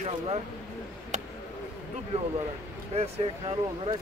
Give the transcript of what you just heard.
İnşallah duble olarak, BSK'lı olarak.